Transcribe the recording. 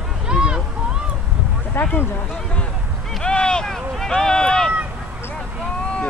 There you go. Get back in, Josh. Help! Help!